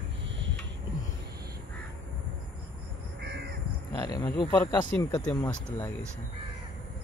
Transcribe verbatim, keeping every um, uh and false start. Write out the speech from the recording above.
अरे ऊपरका सीन कते मस्त लागे छै।